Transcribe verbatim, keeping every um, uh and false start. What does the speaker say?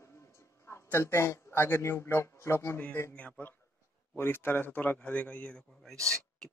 चलते हैं आगे new blog blog में मिलते हैं। यहाँ पर। और इस तरह से थोड़ा घर देगा ये देखो गाइस।